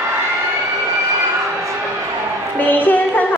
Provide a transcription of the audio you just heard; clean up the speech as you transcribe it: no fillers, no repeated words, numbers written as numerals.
领先参考。